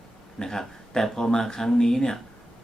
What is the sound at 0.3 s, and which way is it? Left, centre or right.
A man's voice, centre.